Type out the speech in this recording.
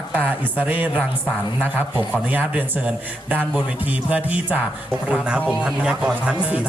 ตาอิสเรศรังสรรค์นะครับ ผมขออนุญาตเรียนเชิญด้านบนเวทีเพื่อที่จะ ขอบคุณนะครับผมท่านวิทยากรทั้ง4